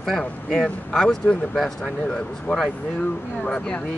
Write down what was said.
Found. And I was doing the best I knew. It was what I knew, what I believed.